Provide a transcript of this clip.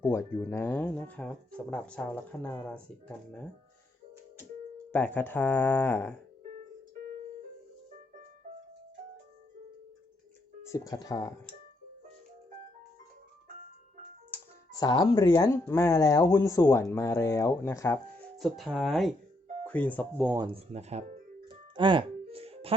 ปวดอยู่นะนะครับสำหรับชาวลัคนาราศีกันนะ8คทา10คทา3เหรียญมาแล้วหุ้นส่วนมาแล้วนะครับสุดท้าย Queen of Wands นะครับ ไพ